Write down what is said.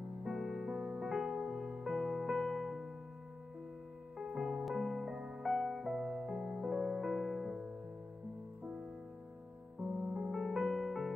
(no speech)